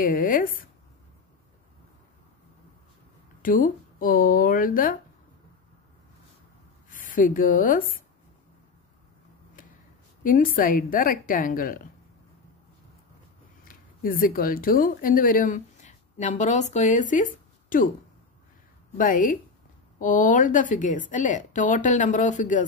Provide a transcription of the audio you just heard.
To all the figures inside the rectangle is equal to എന്ത് വരും? Number of squares is 2 by all the figures, അല്ലേ? Total number of figures.